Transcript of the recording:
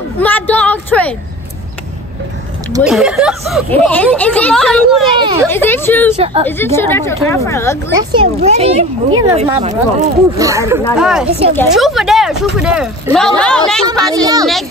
My dog Trey. Is it true? Is it true that your girlfriend ugly? That's your brother. Yeah, that's my brother. Truth or dare? Truth or dare? No, next person. Next.